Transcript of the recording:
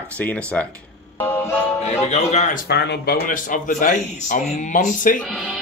See you in a sec. Here we go, guys. Final bonus of the day on Monty.